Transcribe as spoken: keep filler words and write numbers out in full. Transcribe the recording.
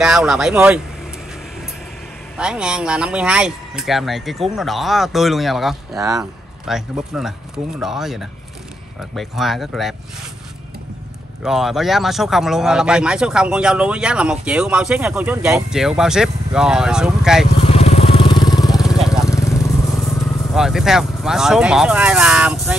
Cao là bảy mươi, tán ngang là năm mươi hai. Cái cam này cái cuống nó đỏ tươi luôn nha bà con. Dạ. Đây cái búp nó nè, cuống nó đỏ vậy nè. Đặc biệt hoa rất là đẹp. Rồi báo giá mã số không luôn. Rồi, cây mã số không con giao lưu với giá là một triệu bao ship nha cô chú anh chị. một triệu bao ship. Rồi, rồi xuống cây. Rồi tiếp theo mã số một. Số hai là một cây.